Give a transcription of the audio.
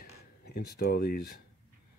Install these.